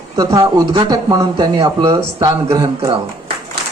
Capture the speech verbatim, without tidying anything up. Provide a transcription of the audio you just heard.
तथा उद्घाटक म्हणून त्यांनी आपलं स्थान ग्रहण करावं.